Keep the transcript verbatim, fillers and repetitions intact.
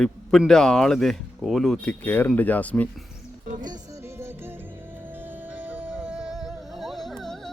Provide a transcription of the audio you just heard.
ട്രിപ്പിന്റെ ആളിതേ കോലൂത്തി കയറുണ്ട് Jasmi.